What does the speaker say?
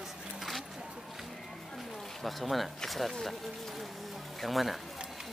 Bakso mana? Terserah, terserah. Yang mana?